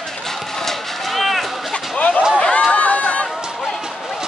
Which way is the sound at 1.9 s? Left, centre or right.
Left.